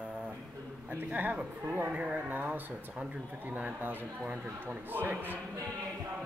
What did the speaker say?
I think I have a crew on here right now, so it's 159,426.